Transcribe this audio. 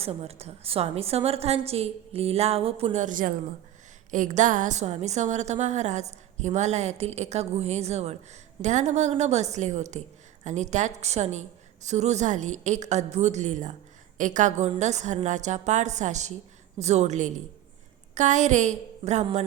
समर्थ. स्वामी समर्थांची लीला व पुनर्जन्म. एकदा स्वामी समर्थ महाराज हिमालयातील एका गुहेजवळ ध्यानमग्न बसले होते आणि त्याच क्षणी सुरू झाली एक अद्भुत लीला, एका गोंडस हरणाच्या पाडसाशी जोडलेली. काय रे ब्राह्मणा?